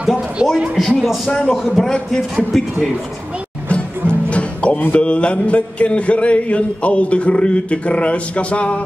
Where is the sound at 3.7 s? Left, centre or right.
Left.